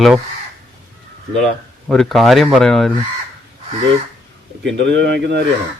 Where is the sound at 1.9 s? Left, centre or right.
Centre.